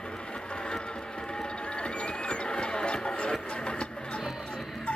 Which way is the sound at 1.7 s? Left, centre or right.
Left.